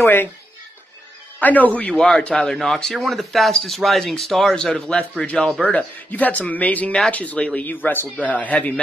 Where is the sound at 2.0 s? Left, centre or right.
Centre.